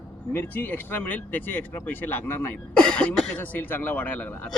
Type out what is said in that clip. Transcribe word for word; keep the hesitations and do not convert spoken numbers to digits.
मिरची एक्स्ट्रा मिळेल, त्याचे एक्स्ट्रा पैसे लागणार नाहीत. आणि मग त्याचा सेल चांगला वाढायला लागला. आता.